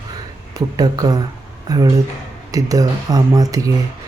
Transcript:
ಪುಟ್ಟಕ್ಕ ಹೇಳುತ್ತಿದ್ದ ಆ ಮಾತಿಗೆ.